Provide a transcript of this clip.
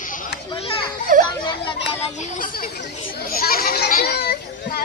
पाहुण्यांना प्यायला ज्यूस.